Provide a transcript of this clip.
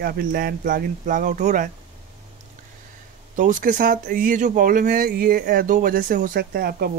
या फिर LAN plug in plug out हो रहा है, तो उसके साथ ये जो प्रॉब्लम है ये दो वजह से हो सकता है। आपका।